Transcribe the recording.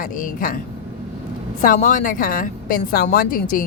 ทเองค่ะ แซลมอนนะคะ เป็นแซลมอนจริง